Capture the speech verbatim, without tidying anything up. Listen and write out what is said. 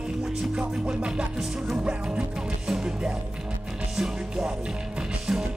What you call me when my back is turned around? You call me Sugar Daddy, Sugar Daddy, Sugar.